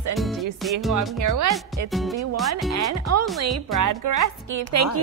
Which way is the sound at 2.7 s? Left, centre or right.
Right.